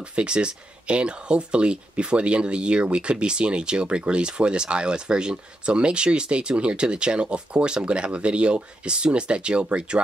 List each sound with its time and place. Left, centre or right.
0.1 s speech: right